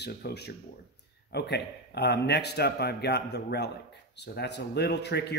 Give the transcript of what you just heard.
Of poster board. Okay, next up I've got the Relic. So that's a little trickier.